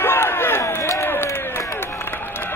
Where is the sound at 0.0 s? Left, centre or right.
Left.